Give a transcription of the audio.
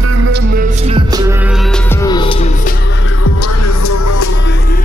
На нас.